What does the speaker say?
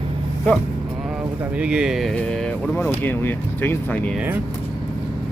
자, 그 다음에 여기 오랜만에 오신 우리 정인수 사장님.